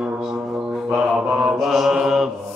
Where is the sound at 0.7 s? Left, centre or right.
Centre.